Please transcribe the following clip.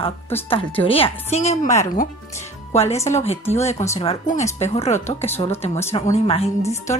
Pues tal teoría. Sin embargo, ¿cuál es el objetivo de conservar un espejo roto que solo te muestra una imagen distorsionada?